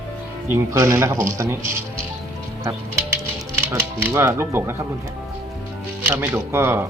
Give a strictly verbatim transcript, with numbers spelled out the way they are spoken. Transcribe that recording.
ยิงเพลินเลยนะครับผมตอนนี้ ครับ ก็ถือว่าลูกดกนะครับรุ่นนี้ ถ้าไม่ดกก็